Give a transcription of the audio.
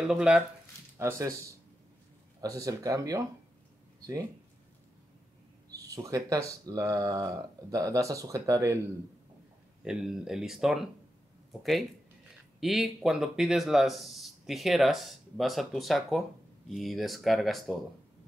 Al doblar, haces el cambio, ¿sí? Sujetas das a sujetar el listón, ¿ok? Y cuando pides las tijeras, vas a tu saco y descargas todo.